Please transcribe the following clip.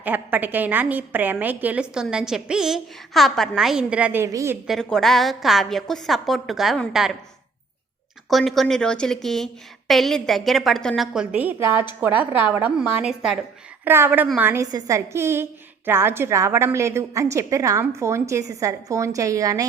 ఎప్పటికైనా నీ ప్రేమే గెలుస్తుందని చెప్పి అపర్ణ, ఇందిరాదేవి ఇద్దరు కూడా కావ్యకు సపోర్టుగా ఉంటారు. కొన్ని కొన్ని రోజులకి పెళ్ళి దగ్గర పడుతున్న కొద్దీ రాజు కూడా రావడం మానేస్తాడు. రావడం మానేసేసరికి రాజు రావడం లేదు అని చెప్పి రామ్ ఫోన్ చేసేసారు. ఫోన్ చేయగానే.